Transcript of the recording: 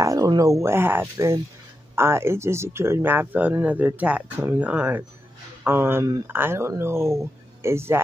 I don't know what happened. It just occurred to me I felt another attack coming on. I don't know exactly.